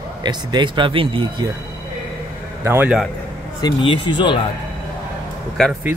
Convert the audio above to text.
S10 pra vender aqui, ó. Dá uma olhada. Semi-eixo isolado. O cara fez.